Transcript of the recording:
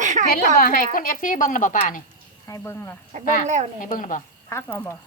เห็นแล้วบ่ให้คุณ FC เบิ่งแล้วบ่ป้านี่ ให้เบิ่งล่ะ ให้เบิ่งแล้วนี่ ให้เบิ่งแล้วบ่ พักเอาบ่